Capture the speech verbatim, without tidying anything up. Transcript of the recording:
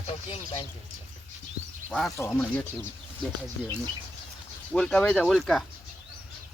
તો કેમ બાંધી? પાટો હમણાં બેઠી બેઠા દે નહીં. ઉલકા ભાઈ જા ઉલકા.